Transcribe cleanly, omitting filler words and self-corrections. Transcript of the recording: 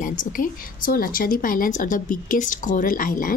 Okay, so Lakshadweep Islands are the biggest coral island.